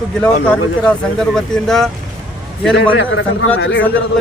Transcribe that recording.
ಗಿಲವ ಕಾರ್ಮಿಕರ ಸಂಘದ ವತಿಯಿಂದ ಏನು ಸಂಕ್ರಾಂತಿ ಸಂದರ್ಭದಲ್ಲಿ.